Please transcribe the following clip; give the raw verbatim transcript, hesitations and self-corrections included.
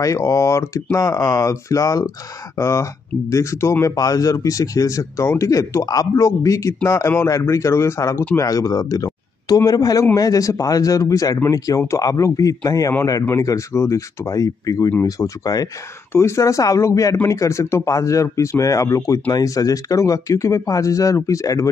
भाई। और कितना फिलहाल देख सकते हो मैं पाँच हज़ार रुपये से खेल सकता हूँ, ठीक है। तो आप लोग भी कितना amount add money करोगे सारा कुछ मैं आगे बता दे रहा हूँ। तो मेरे भाई लोग मैं जैसे पाँच हज़ार rupees add money किया हूँ तो आप लोग भी इतना ही amount add money कर सकते हो। देख सकते हो भाई epic win miss हो चुका है। तो इस तरह से आप लोग भी एड मनी कर सकते हो पाँच हज़ार रुपीज़। मैं आप लोग को इतना ही सजेस्ट करूँगा क्योंकि भाई पाँच हज़ार rupees add money.